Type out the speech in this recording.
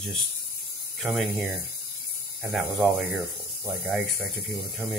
Just come in here, and that was all they're here for. Like, I expected people to come